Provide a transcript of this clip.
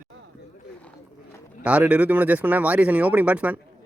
Target 23 chase பண்ண வாரிசு அணி ஓப்பனிங் பேட்ஸ்மேன்.